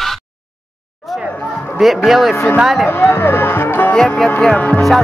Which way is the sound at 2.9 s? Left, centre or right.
Left.